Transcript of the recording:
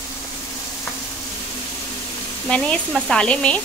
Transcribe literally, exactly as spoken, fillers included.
मैंने इस मसाले में।